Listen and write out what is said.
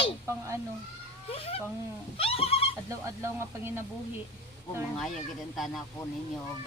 Pang ano, pang adlaw-adlaw nga panginabuhi. Kung mga gid ang tanan ko ninyo.